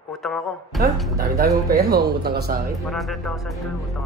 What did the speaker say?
Utang ako. Ha? Ang dami-dami mong pera, mangungutang ka sa akin. 100,000 to, utang.